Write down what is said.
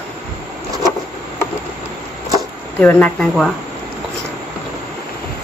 ถือว่าหนักนะกว่า